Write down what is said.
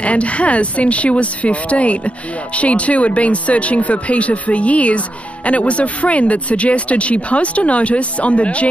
And has since she was 15. She too had been searching for Peter for years, and it was a friend that suggested she post a notice on the